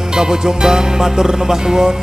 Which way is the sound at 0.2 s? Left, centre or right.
Right.